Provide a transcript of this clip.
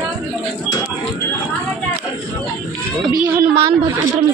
अभी हनुमान भक्त।